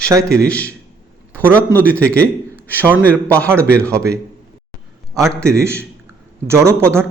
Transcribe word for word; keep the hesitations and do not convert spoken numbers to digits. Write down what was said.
সাঁইত্রিশ, ফোরাত নদী থেকে স্বর্ণের পাহাড় বের হবে। আটত্রিশ, জড় পদার্থ।